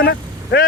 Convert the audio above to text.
না?